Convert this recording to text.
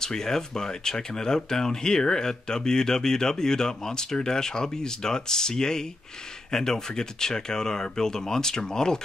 We have by checking it out down here at www.monster-hobbies.ca. And don't forget to check out our Build a Monster model